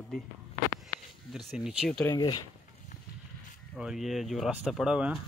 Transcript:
इधर से नीचे उतरेंगे और ये जो रास्ता पड़ा हुआ है।